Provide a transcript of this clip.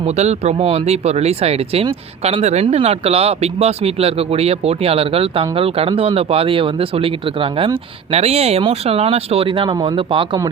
முதல் ப்ரொமோ வந்து இப்போ ரிலீஸ் ஆகிடுச்சு. கடந்த 2 நாட்களாக பிக் பாஸ் வீட்டில் இருக்கக்கூடிய போட்டியாளர்கள் தாங்கள் கடந்து வந்த பாதையை வந்து சொல்லிக்கிட்டு இருக்கிறாங்க. நிறைய எமோஷ்னலான ஸ்டோரி தான் நம்ம வந்து பார்க்க முடியும்.